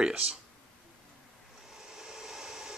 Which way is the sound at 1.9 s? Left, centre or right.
Centre.